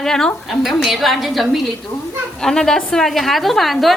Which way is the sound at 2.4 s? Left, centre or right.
Centre.